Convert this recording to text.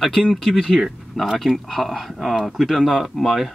I can keep it here. Now I can clip it on my